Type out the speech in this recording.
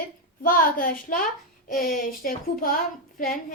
Var arkadaşlar. İşte kupa falan.